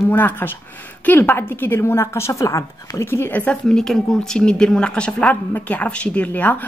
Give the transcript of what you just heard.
المناقشة. كاين البعض اللي كيدير المناقشة في العرض، ولكن للأسف ملي كنقول للتلميذ دير مناقشة في العرض ما كيعرفش يدير ليها.